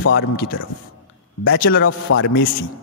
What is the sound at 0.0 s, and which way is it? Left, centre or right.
A man's voice, left.